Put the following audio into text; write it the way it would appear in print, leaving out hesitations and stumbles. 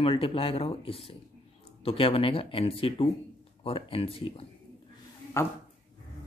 Multiply कराओ इससे, तो क्या बनेगा NC2 और NC1। अब।